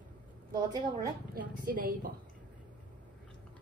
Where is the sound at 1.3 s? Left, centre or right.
Right.